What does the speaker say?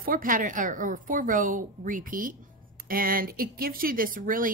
Four pattern or four row repeat, and it gives you this really